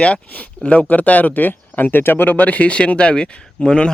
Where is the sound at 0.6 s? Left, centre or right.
Left.